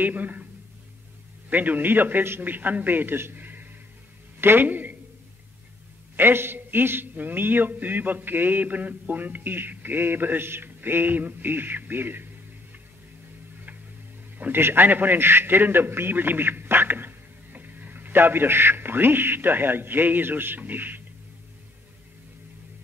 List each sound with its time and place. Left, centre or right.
0.0 s a man's voice: right
1.5 s a man's voice: right
6.1 s a man's voice: right
14.4 s a man's voice: right